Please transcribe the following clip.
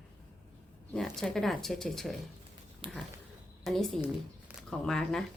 เนี่ยใช้กระดาษเช็ดเฉยๆนะคะ อันนี้สีของมาร์กนะ